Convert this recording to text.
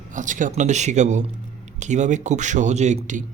আজকে আপনাদের শেখাবো কিভাবে খুব সহজে একটি।